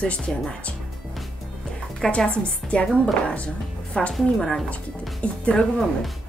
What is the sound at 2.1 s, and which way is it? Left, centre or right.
Speech, left.